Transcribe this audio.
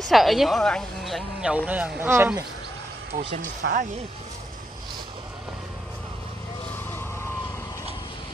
Sợ chứ. Có anh nhậu thôi, hồ sinh này. Hồ sinh phá gì.